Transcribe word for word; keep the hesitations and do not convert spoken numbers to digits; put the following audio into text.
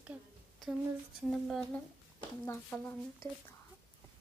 Yaptığımız için de böyle bundan falan yoktur daha.